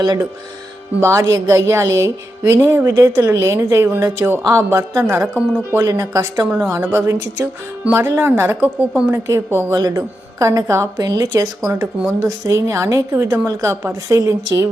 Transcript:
భార్య గయ్యాలి అయి వినయ విధేయతలు లేనిదై ఉండచో ఆ భర్త నరకమును పోలిన కష్టములను అనుభవించుచు మరలా నరక కూపమునకే పోగలడు. కనుక పెళ్లి చేసుకున్నట్టుకు ముందు స్త్రీని అనేక విధములుగా పరిశీలించి.